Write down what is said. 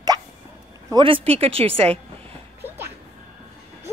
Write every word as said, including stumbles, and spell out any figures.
What does Pikachu say? Pika.